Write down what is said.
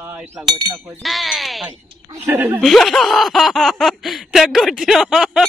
ఇట్లా కొట్టిన కొద్ది తెగ్గొట్టినా.